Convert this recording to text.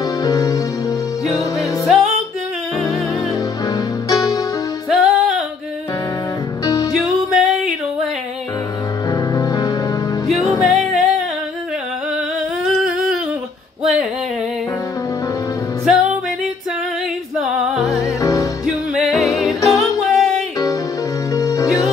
You've been so good, so good. You made a way. You made a way. So many times, Lord, you made a way. You